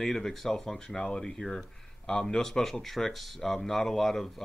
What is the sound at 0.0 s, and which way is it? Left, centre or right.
Speech, centre.